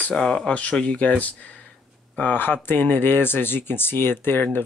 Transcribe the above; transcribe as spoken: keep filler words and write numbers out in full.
Uh, I'll show you guys uh, how thin it is, as you can see it there in the